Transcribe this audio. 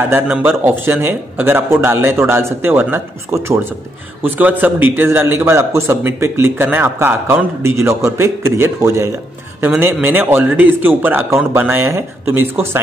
आधार number option है, अगर आपको डालना है तो डाल सकते हैं, वरना उसको छोड़ सकते हैं। उसके बाद सब डिटेल्स डालने के बाद आपको सबमिट पे क्लिक करना है, आपका अकाउंट डिजीलॉकर पे क्रिएट हो जाएगा। तो मैंने ऑलरेडी इसके ऊपर अकाउंट बनाया है तो मैं इसको साइन